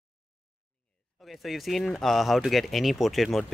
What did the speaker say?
Okay, so you've seen how to get any portrait mode.